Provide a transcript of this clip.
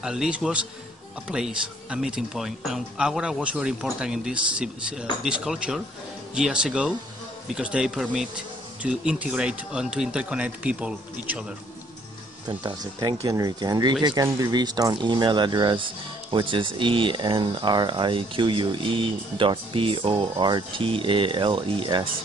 At least was a place, a meeting point. And Agora was very important in this culture years ago, because they permit to integrate and to interconnect people each other. Fantastic. Thank you, Enrique. Enrique Please. Can be reached on email address, which is enrique.portales.